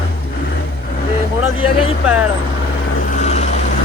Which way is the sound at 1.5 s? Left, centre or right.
Left.